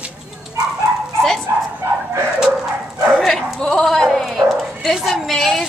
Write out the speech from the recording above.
Sit. Good boy. This amazing.